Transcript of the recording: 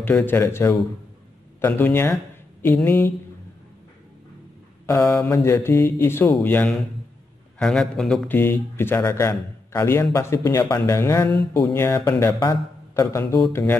Jarak jauh. Tentunya ini menjadi isu yang hangat untuk dibicarakan. Kalian pasti punya pandangan, punya pendapat tertentu dengan